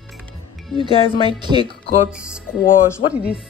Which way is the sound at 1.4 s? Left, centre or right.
Centre.